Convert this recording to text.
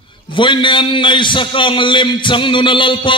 Vawiin an ngaihsak ang lemchang nuna Lalpa.